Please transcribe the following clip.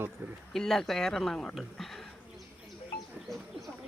ഇല്ല, കയറണം അങ്ങോട്ട്.